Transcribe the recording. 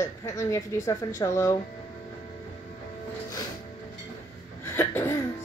Apparently we have to do stuff in Show Low.